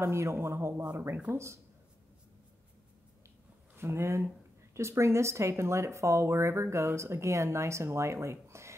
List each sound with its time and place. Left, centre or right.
0.0 s a man's voice: right
3.7 s speech: right